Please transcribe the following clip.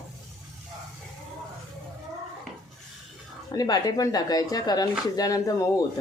आणि बाटे पण टाकायच्या, कारण शिजल्यानंतर मऊ होतं.